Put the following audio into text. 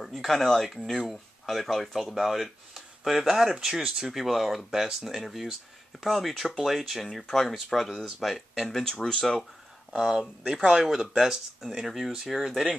You kind of like knew how they probably felt about it. But if I had to choose two people that are the best in the interviews, it'd probably be Triple H, and you're probably gonna be surprised with this, and Vince Russo. They probably were the best in the interviews here. They didn't